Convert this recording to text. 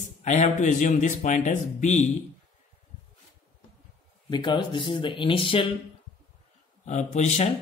I have to assume this point as B because this is the initial position.